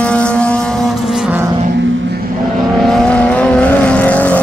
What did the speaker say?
(no speech)